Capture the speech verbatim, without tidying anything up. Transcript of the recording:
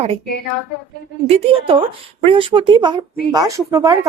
পারে। দ্বিতীয়ত, বৃহস্পতি বা শুক্রবার।